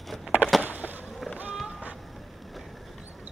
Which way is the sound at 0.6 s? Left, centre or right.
Right.